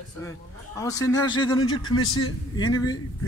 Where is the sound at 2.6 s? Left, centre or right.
Centre.